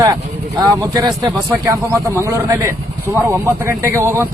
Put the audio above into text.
ಮುಖ್ಯ ರಸ್ತೆ ಬಸವ ಕ್ಯಾಂಪ್ ಮತ್ತು ಮಂಗಳೂರಿನಲ್ಲಿ ಸುಮಾರು 9 ಗಂಟೆಗೆ ಹೋಗುವಂತ.